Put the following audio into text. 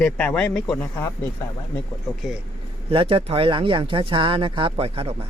บรกแปะไว้ไม่กดนะครับ เบรกแปะไว้ไม่กดโอเค แล้วจะถอยหลังอย่างช้าๆนะครับ ปล่อยคลัตช์ออกมา